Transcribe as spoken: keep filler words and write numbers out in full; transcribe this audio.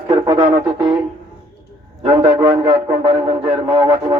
আজকের প্রধান অতিথি জনতা গোয়াইনঘাট কোম্পানিগঞ্জের মাওবাটি।